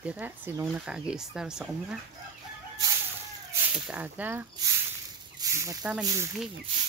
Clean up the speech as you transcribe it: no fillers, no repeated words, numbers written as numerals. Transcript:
Dira, sin-o nakaagi istar sa uma? Pagkaaga, mata manilhig.